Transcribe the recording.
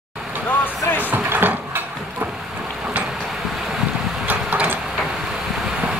Dos, tres.